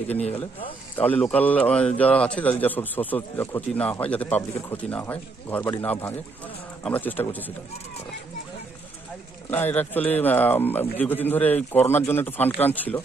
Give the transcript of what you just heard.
দিকে নিয়ে গেলে তাহলে লোকাল যারা আছে তাদের যা শস্য ক্ষতি না হয়, যাতে পাবলিকের ক্ষতি না হয়, ঘর বাড়ি না ভাঙে, আমরা চেষ্টা করছি সেটা করার। না, এটা অ্যাকচুয়ালি দীর্ঘদিন ধরে এই করোনার জন্য একটু ফান্ড ক্রাঞ্চ ছিল।